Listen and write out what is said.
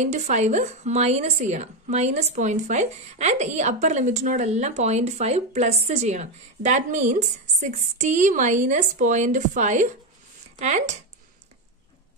0.5 minus ചെയ്യണം, -0.5, and ഈ upper ലിമിറ്റിനോടെല്ലാം 0.5 plus ചെയ്യണം. That means 60 minus 0.5 and